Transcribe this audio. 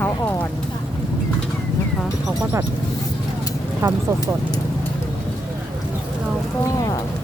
ร้าวอ่อน นะคะเขาก็แบบ ทำสดๆ แล้วก็